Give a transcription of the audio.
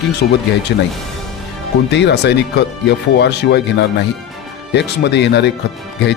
सोबत घ्यायचे नाही. कोणतेही रासायनिक खत FOR शिवाय घेणार नाही. एक्समध्ये येणारे खत घ्यायचे.